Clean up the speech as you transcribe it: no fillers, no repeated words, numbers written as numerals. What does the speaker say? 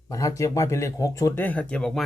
มันเขาเจ็บมาเป็นเลข6ชุดเด้เขาเจ็บออกมา